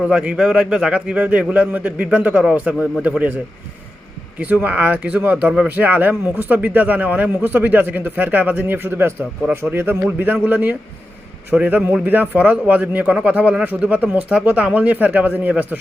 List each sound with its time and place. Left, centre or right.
0.0 s a man's voice: centre
4.4 s a man's voice: centre